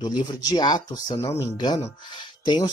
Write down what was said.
Do livro de Atos, se eu não me engano, tem um